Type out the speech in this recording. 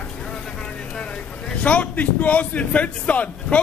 Schaut nicht nur aus den Fenstern. Kommt.